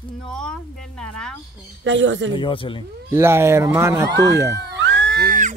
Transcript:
No, del Naranjo. La Jocelyn. La Jocelyn. La hermana tuya.